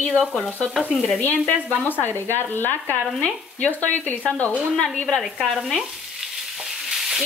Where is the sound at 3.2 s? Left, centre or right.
Left.